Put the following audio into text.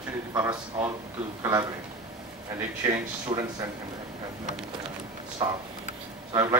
Opportunity for us all to collaborate and exchange students and staff. So I would like